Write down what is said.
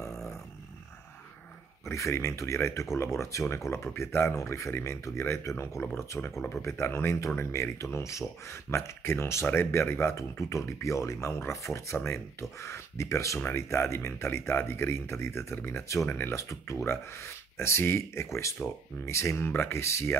Riferimento diretto e collaborazione con la proprietà, non riferimento diretto e non collaborazione con la proprietà, non entro nel merito, non so, ma che non sarebbe arrivato un tutor di Pioli, ma un rafforzamento di personalità, di mentalità, di grinta, di determinazione nella struttura, sì, e questo mi sembra che sia.